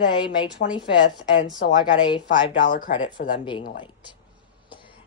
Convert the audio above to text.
May 25th, and so I got a $5 credit for them being late.